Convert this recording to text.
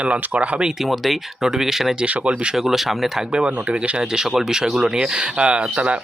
Launch করা হবে। ইতিমধ্যেই নোটিফিকেশানের যে সকল বিষয়গুলো সামনে থাকবে বা নোটিফিকেশানের যে সকল বিষয়গুলো নিয়ে তারা।